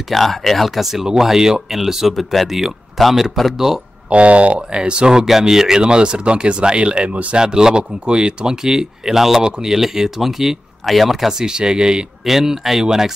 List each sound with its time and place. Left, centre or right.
0.1 s speech: centre
4.1 s speech: right
4.7 s speech: right
5.2 s speech: centre
11.4 s speech: centre
12.3 s speech: centre